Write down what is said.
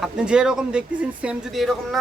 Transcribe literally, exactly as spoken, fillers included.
আপনি যেরকম দেখতেছেন সেম যদি এরকম না।